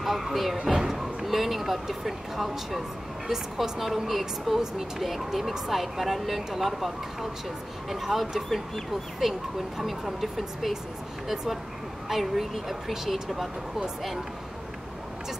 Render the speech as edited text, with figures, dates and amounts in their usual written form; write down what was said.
Out there and learning about different cultures. This course not only exposed me to the academic side, but I learned a lot about cultures and how different people think when coming from different spaces. That's what I really appreciated about the course, and just